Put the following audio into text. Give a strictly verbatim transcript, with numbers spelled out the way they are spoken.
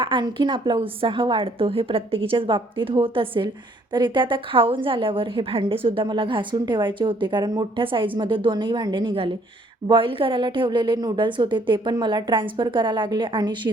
आणखीन आपला उत्साह वाढतो. हे प्रत्येकीच्याच बाबतीत होत असेल. तर इथे आता खाऊन झाल्यावर हे भांडेसुद्धा मला घासून ठेवायचे होते, कारण मोठ्या साईजमध्ये दोनही भांडे निघाले. बॉईल करायला ठेवलेले नूडल्स होते ते पण मला ट्रान्सफर करायला लागले आणि शिज.